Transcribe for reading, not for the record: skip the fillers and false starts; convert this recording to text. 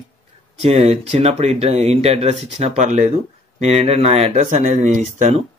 చిన్నప్పుడు ఇంటి అడ్రస్ ఇచ్చినా పర్లేదు. నేనేంటంటే నా అడ్రస్ అనేది నేను ఇస్తాను.